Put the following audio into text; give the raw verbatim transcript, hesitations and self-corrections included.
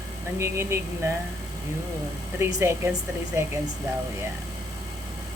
Nanginginig na. Yun. three seconds, three seconds daw. Yan.